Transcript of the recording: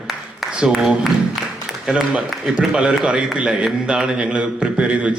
So കാരണം ഇപ്പോഴും പലർക്കും അറിയത്തില്ല എന്താണ് ഞങ്ങൾ പ്രിപ്പയർ ചെയ്ത്.